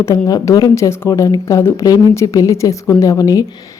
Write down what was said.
దూరం చేసుకోవడానికి కాదు, ప్రేమించి పెళ్లి చేసుకుంది అవని.